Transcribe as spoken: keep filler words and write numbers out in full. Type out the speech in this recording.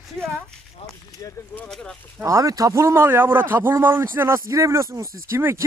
Ya. Abi siz yerden göğe kadar haklısınız. Abi tapulu mal ya bura, tapulu malın içine nasıl girebiliyorsunuz siz? Kimi kim?